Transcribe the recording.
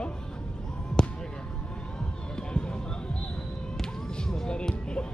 Right here.